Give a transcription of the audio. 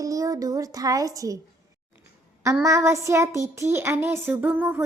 દૂર થાય છે. અમાવસ્યા તિથિ અને શુભ મુહૂર્ત.